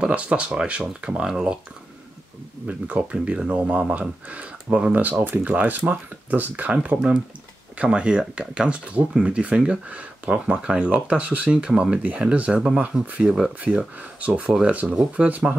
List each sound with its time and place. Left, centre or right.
0.0 s speech: centre
2.6 s speech: right
7.0 s speech: centre